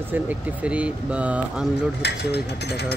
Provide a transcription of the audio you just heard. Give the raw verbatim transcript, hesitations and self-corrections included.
একটি ফেরি বা আনলোড হচ্ছে ওই ঘাটে দেখা।